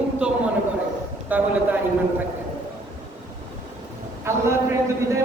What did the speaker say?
উত্তম মনে করে, তাহলে তার ঈমান থাকবে। আল্লাহর প্রেরিত বিধান।